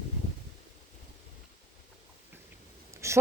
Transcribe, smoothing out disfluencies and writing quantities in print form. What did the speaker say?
Що?